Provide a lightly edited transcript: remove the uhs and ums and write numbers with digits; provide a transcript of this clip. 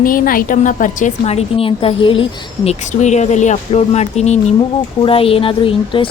ಏನೇನು ಐಟಮ್ನ ಪರ್ಚೇಸ್ ಮಾಡಿದ್ದೀನಿ ಅಂತ ಹೇಳಿ ನೆಕ್ಸ್ಟ್ ವೀಡಿಯೋದಲ್ಲಿ ಅಪ್ಲೋಡ್ ಮಾಡ್ತೀನಿ. ನಿಮಗೂ ಕೂಡ ಏನಾದರೂ ಇಂಟ್ರೆಸ್ಟ್.